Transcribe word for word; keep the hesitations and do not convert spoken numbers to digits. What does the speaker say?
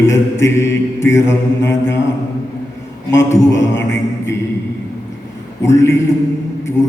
കുലത്തിൽ പിറന്ന ഞാൻ മധുവാണെങ്കിൽ ഉള്ളിലും.